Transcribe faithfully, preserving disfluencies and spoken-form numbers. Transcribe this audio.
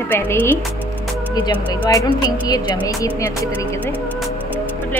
पहले ही ये जम गई, तो I don't think ये जमेगी इतने अच्छे तरीके से।